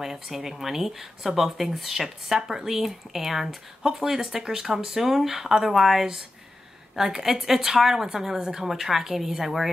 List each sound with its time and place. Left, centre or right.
0.0 s a woman's voice: centre